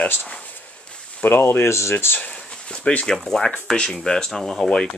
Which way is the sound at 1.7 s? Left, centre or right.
Left.